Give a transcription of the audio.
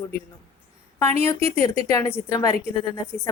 കൊണ്ടിരുന്നു. പണിയൊക്കെ തീർത്തിട്ടാണ് ചിത്രം വരയ്ക്കുന്നതെന്ന് ഫിസ.